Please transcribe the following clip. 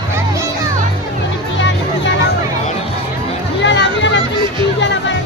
Mírala, mírala, que pilla la.